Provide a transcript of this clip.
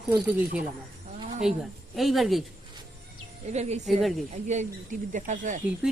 পর্যন্ত গিয়েছিলাম আমার। এইবার গেছি। এবার গেছে। এইবার গেছি। টিভি দেখা যায়। টিভি।